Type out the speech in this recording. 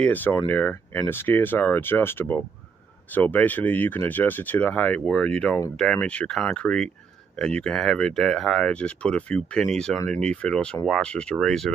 Skids on there, and the skids are adjustable. So basically you can adjust it to the height where you don't damage your concrete, and you can have it that high. Just put a few pennies underneath it or some washers to raise it.